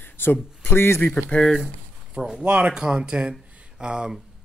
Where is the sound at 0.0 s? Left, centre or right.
Left.